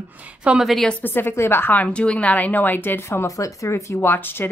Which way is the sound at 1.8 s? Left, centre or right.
Centre.